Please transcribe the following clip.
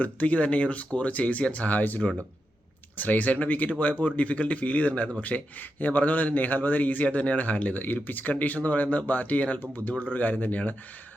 പൃഥ്വിക്ക് തന്നെ ഈ ഒരു സ്കോർ ചേസ് ചെയ്യാൻ സഹായിച്ചിട്ടുണ്ട്. ശ്രേയസ് അയ്യറിന്റെ വിക്കറ്റ് പോയപ്പോൾ ഒരു ഡിഫിക്കൽട്ടി ഫീൽ ചെയ്തിട്ടുണ്ടായിരുന്നു. പക്ഷേ ഞാൻ പറഞ്ഞ പോലെ തന്നെ നേഹാൽ വധേര ഈസി ആയിട്ട് തന്നെയാണ് ഹാൻഡിൽ ചെയ്തത്. ഈ ഒരു പിച്ച് കണ്ടീഷൻ എന്ന് പറയുന്നത് ബാറ്റ് ചെയ്യാൻ അല്പം ബുദ്ധിമുട്ടുള്ളൊരു കാര്യം തന്നെയാണ്.